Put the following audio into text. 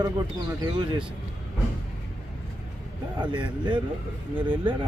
కొట్టుకున్నట్టు ఏవో చేశారు. వాళ్ళు వెళ్ళారు, మీరు వెళ్ళారు.